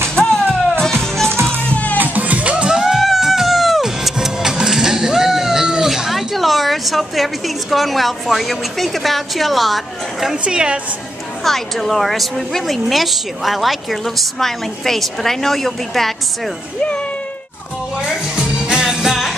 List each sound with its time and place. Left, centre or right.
0.1 s music: centre
1.6 s music: left
2.1 s music: right
2.8 s music: centre
10.3 s a woman's voice: centre
11.4 s a woman's voice: centre
17.9 s music: centre